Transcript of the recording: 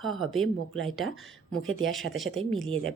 হবে, মোগলাইটা মুখে দেওয়ার সাথে সাথে মিলিয়ে যাবে।